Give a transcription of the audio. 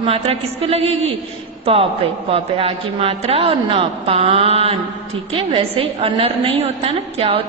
मात्रा किस पे लगेगी? प पे। प पे आ की मात्रा और न, पान। ठीक है, वैसे ही अनर नहीं होता ना, क्या होता?